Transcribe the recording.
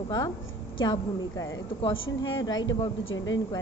का क्या भूमिका है। तो क्वेश्चन है write about the gender.